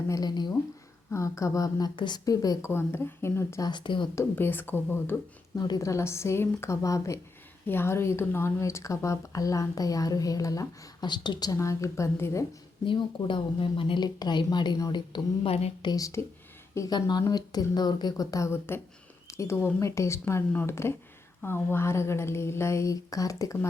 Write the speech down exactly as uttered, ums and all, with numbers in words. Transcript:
ಮೇಲೆ ನೀವು ಕಬಾಬ್ನ ಕ್ರಿಸ್ಪಿ ಬೇಕು ಅಂದರೆ ಇನ್ನೂ ಜಾಸ್ತಿ ಹೊತ್ತು ಬೇಯಿಸ್ಕೋಬೋದು. ನೋಡಿದ್ರಲ್ಲ, ಸೇಮ್ ಕಬಾಬೇ. ಯಾರು ಇದು ನಾನ್ ವೆಜ್ ಕಬಾಬ್ ಅಲ್ಲ ಅಂತ ಯಾರೂ ಹೇಳಲ್ಲ, ಅಷ್ಟು ಚೆನ್ನಾಗಿ ಬಂದಿದೆ. ನೀವು ಕೂಡ ಒಮ್ಮೆ ಮನೇಲಿ ಟ್ರೈ ಮಾಡಿ ನೋಡಿ, ತುಂಬಾ ಟೇಸ್ಟಿ. ಈಗ ನಾನ್ ವೆಜ್ ತಿಂದವ್ರಿಗೆ ಗೊತ್ತಾಗುತ್ತೆ, ಇದು ಒಮ್ಮೆ ಟೇಸ್ಟ್ ಮಾಡಿ ನೋಡಿದ್ರೆ ವಾರಗಳಲ್ಲಿ ಇಲ್ಲ ಈ ಕಾರ್ತಿಕ ಮಾಸ.